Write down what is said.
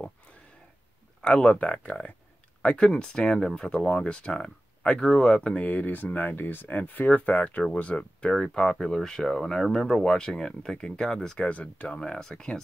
I love that guy. I couldn't stand him for the longest time. I grew up in the 80s and 90s, and Fear Factor was a very popular show, and I remember watching it and thinking, God, this guy's a dumbass. I can't